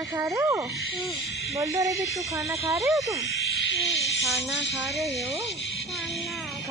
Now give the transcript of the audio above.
खा रहे हो? बोल दो रे बिट्टू, खाना खा रहे हो तुम? खाना खा रहे हो? खाना।